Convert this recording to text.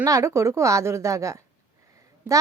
అన్నాడు కొడుకు ఆదుర్దాగా.